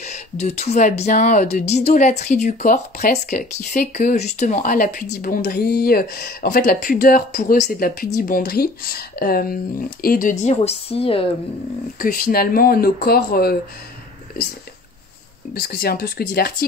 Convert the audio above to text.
De tout va bien, d'idolâtrie du corps presque, qui fait que justement, ah, la pudibonderie, en fait la pudeur pour eux c'est de la pudibonderie, et de dire aussi que finalement nos corps, parce que c'est un peu ce que dit l'article,